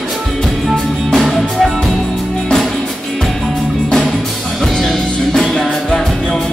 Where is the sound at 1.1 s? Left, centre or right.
Centre.